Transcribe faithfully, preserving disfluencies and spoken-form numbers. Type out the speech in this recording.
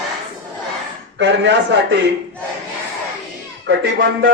करण्यासाठी कटिबद्ध.